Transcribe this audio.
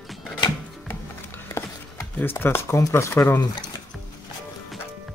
Estas compras fueron